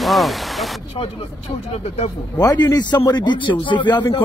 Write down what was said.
Wow. That's the children of the devil. Why do you need somebody details if you haven't?